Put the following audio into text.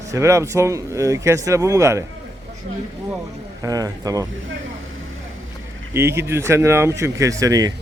Sefer abi son kestane bu mu gari? Şimdilik bu var hocam. He tamam. İyi ki dün senden almışım kestaneyi.